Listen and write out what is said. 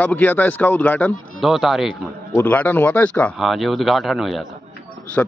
कब किया था इसका उद्घाटन? 2 तारीख में उद्घाटन हुआ था इसका। हाँ जी, उद्घाटन हुआ था।